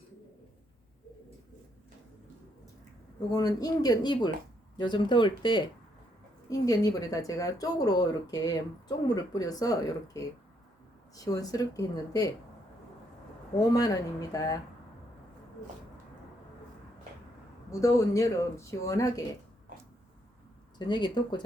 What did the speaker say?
요거는 인견 이불. 요즘 더울 때 인견 이불에다 제가 쪽으로 이렇게 쪽물을 뿌려서 이렇게 시원스럽게 했는데 5만원입니다. 무더운 여름 시원하게 저녁에 덮고.